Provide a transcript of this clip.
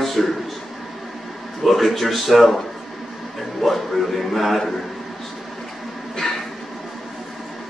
Answers. Look at yourself and what really matters.